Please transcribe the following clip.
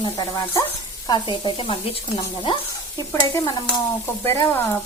తర్వాత కాసేపు అయితే మగ్గించుకున్నాం కదా. ఇప్పుడైతే మనము కొబ్బరి.